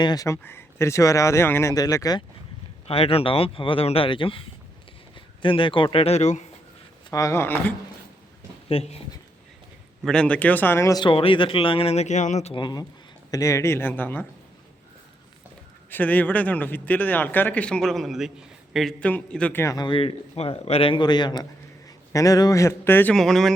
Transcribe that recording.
ശേഷം തിരിച്ചു വരാതെയോ അങ്ങനെ എന്തെങ്കിലുമൊക്കെ ആയിട്ടുണ്ടാവും. അപ്പോൾ അതുകൊണ്ടായിരിക്കും. ഇതെന്താ കോട്ടയുടെ ഒരു ഭാഗമാണ്. ഇവിടെ എന്തൊക്കെയോ സാധനങ്ങൾ സ്റ്റോർ ചെയ്തിട്ടുള്ള അങ്ങനെ എന്തൊക്കെയാണെന്ന് തോന്നുന്നു. വലിയ ഐഡിയ ഇല്ല എന്താന്ന്. പക്ഷേ ഇത് ഇവിടെ ഇതുണ്ട്, ഭിത്തിയിൽ ആൾക്കാരൊക്കെ ഇഷ്ടംപോലെ വന്നിട്ടുണ്ട്. എഴുത്തും ഇതൊക്കെയാണ്, വരയും കുറിയാണ്. അങ്ങനെ ഒരു ഹെറിറ്റേജ് മോണുമെന്റ്.